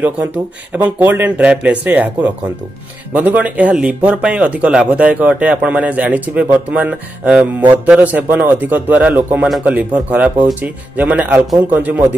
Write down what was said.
ରଖନ୍ତୁ ଏବଂ cold and dry ପ୍ଲେସ୍ରେ ଏହାକୁ ରଖନ୍ତୁ। ବନ୍ଧୁଗଣ, ଏହା ଲିଭର ପାଇଁ ଅଧିକ ଲାଭଦାୟକ ଅଟେ। ଆପଣମାନେ ଜାଣିଥିବେ, ବର୍ତ୍ତମାନ ମଦର ସେବନ ଅଧିକ ଦ୍ୱାରା ଲୋକମାନଙ୍କ ଲିଭର ଖରାପ ହେଉଛି। ଯେଉଁମାନେ ଆଲକୋହଲ କନଜ୍ୟୁମ ଅଧିକ।